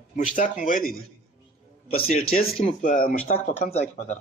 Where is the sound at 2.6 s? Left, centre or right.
Left.